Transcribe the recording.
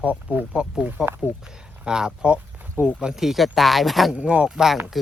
เพาะปลูกเพาะปลูกเพาะปลูก เพาะปลูกบางทีก็ตายบ้างงอกบ้าง